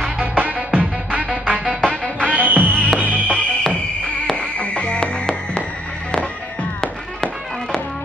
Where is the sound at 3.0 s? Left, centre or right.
Left.